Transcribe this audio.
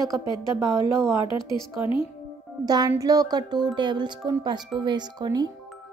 ఒక పెద్ద బౌల్లో వాటర్ తీసుకొని దాంట్లో ఒక 2 టేబుల్ స్పూన్ పసుపు వేసుకొని.